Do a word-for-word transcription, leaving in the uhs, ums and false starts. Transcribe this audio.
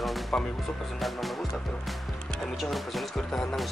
Para mi gusto personal no me gusta, pero hay muchas agrupaciones que ahorita andan usando.